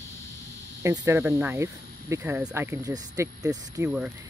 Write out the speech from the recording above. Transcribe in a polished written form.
instead of a knife, because I can just stick this skewer